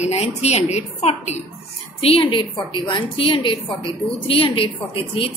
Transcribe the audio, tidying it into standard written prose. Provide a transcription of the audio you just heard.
9, 340, 341, 342, 343.